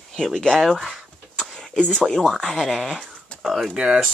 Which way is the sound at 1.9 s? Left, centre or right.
Centre.